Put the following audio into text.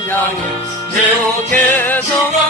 Nĩ ũkĩtũma.